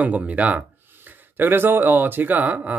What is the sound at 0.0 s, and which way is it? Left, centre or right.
Speech, right.